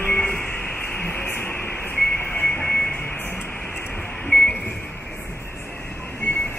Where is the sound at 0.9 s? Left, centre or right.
Left.